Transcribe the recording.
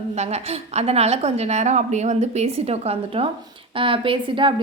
இருந்தாங்க. அதனால் கொஞ்ச நேரம் அப்படியே வந்து பேசிட்டு உட்காந்துட்டோம். பேசிட்டு அப்படியே.